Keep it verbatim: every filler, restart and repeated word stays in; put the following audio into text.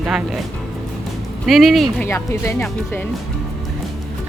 ได้เลย นี่นี่นี่อยาก present อยาก present.